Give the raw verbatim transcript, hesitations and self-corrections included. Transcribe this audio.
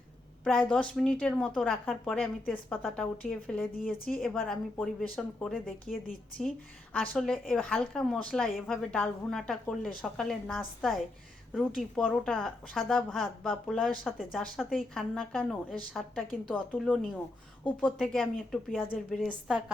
প্রায় দশ মিনিটের মতো রাখার পরে আমি তেজপাতাটা উঠিয়ে ফেলে দিয়েছি। এবার আমি পরিবেশন করে দেখিয়ে দিচ্ছি। আসলে হালকা মশলায় এভাবে ডাল ভুনাটা করলে সকালের নাস্তায় রুটি, পরোটা, সাদা ভাত বা পোলাওয়ের সাথে যার সাথেই খান না কেন এর স্বাদটা কিন্তু অতুলনীয়। উপর থেকে আমি একটু পেঁয়াজের বেরেস্তা।